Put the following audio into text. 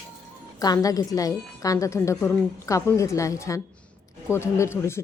कांदा घेतला आहे, कांदा थंड करून कापून घेतला आहे छान. कोथिंबीर थोडीशी.